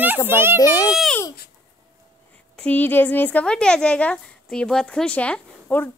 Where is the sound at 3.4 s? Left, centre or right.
Centre.